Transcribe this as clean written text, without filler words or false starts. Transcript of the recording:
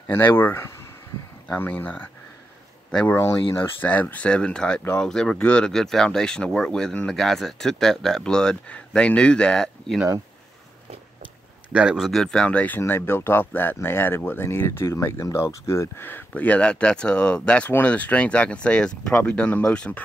And they were, I mean, they were only, you know, seven type dogs. They were good, a good foundation to work with. And the guys that took that blood, they knew that, you know, that it was a good foundation. They built off that and they added what they needed to make them dogs good. But yeah, that's one of the strains I can say has probably done the most